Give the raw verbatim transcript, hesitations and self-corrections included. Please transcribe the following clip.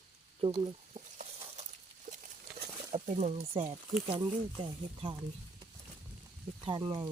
จุ่มเลย เอาไปหนึ่งแสบคือกันเด้วยแต่เห็ดทาน เห็ดทานใหญ่